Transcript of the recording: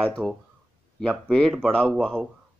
हो या पेट बढ़ा हुआ हो।